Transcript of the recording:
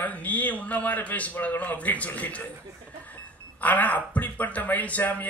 நீ உன்ன மாதிரி பேசி பழகணும் அப்படின்னு சொல்லிட்டு. ஆனால் அப்படிப்பட்ட மயில்சாமி.